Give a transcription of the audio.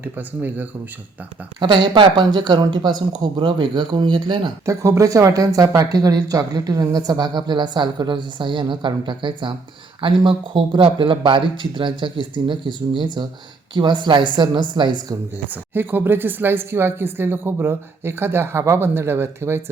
पासून वेगळं करू शकता. आता हे पहा, आपण जे करवंटीपासून खोबरं वेगळं करून घेतलंय ना, त्या खोबऱ्याच्या वाट्यांचा पाठीकडील चॉकलेटी रंगाचा भाग आपल्याला सालकटरच्या साह्यानं काढून टाकायचा आणि मग खोबरं आपल्याला बारीक छिद्रांच्या किस्तीनं किसून घ्यायचं किंवा स्लायसरनं स्लाइस करून घ्यायचं. हे खोबऱ्याचे स्लाइस किंवा किसलेलं खोबरं एखाद्या हवाबंद डब्यात ठेवायचं.